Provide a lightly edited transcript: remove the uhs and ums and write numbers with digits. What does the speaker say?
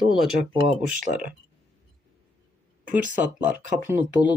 Olacak boğa burçları. Fırsatlar kapını dolu.